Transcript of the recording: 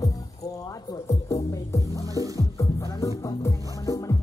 ขอโทษที่เขาไปกินมันสารน้องกองแกงมัน